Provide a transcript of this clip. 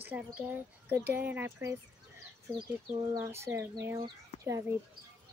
Have a good day, and I pray for the people who lost their mail to have a.